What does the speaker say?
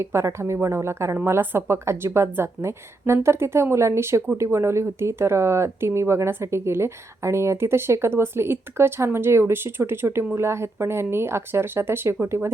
एक पराठा मी बनवला, कारण मला सपक अजिबात जात नाही. नंतर तिथं मुलांनी शेकोटी बनवली होती, तर ती मी बघण्यासाठी गेले आणि तिथं शेकत बसले. इतकं छान, म्हणजे एवढीशी छोटी छोटी मुलं आहेत, पण ह्यांनी अक्षरशः त्या शेकोटीमध्ये.